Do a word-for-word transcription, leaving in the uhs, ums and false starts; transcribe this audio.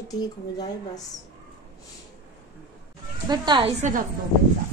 ठीक हो जाए बस। बेटा इसे रख दो बेटा।